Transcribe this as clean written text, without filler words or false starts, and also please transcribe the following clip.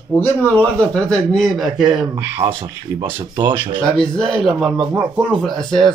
وجبنا الورده ب 3 جنيه يبقى كام؟ حصل، يبقى 16. طب إزاي لما المجموع كله في الأساس؟